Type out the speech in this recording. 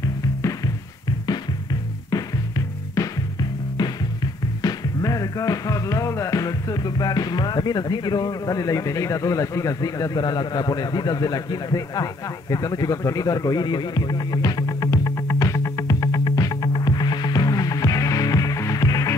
Met a girl called Lola and I took her back to my. También así quiero darle la bienvenida a todas las chicas lindas para las japonesitas de la 15A. Esta noche con sonido arcoíris.